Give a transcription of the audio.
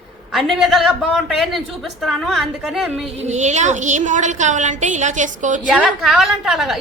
అన్ని విధాలుగా బాగుంటాయని నేను చూపిస్తున్నాను. అందుకనే మీ ఇలా ఈ మోడల్ కావాలంటే ఇలా చేసుకోవచ్చు. ఎలా కావాలంటే అలాగా.